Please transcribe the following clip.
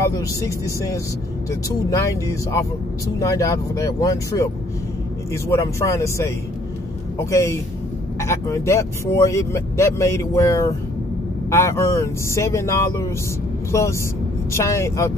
$2.60 to $2.90 off of $2.90 out of that one trip is what I'm trying to say. Okay, that made it where I earned $7 plus change.